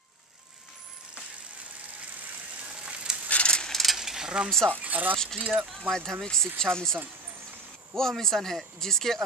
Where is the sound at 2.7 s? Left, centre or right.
Right.